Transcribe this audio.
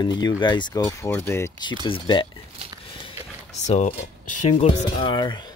And you guys go for the cheapest bet. So shingles are